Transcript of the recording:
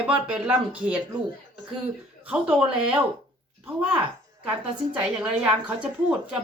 บ่ไปล้ำเขตลูก คือเขาโตแล้ว เพราะว่าการตัดสินใจอย่างไรอย่างเขาจะพูดจะ